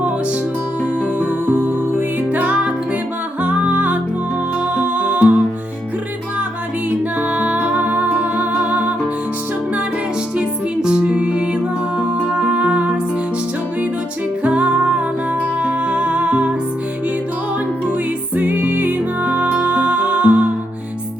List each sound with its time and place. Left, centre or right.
1.5 s music: right
7.2 s music: right
10.3 s music: centre
14.4 s music: right
18.3 s music: right